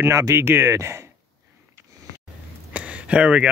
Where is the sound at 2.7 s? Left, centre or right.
Right.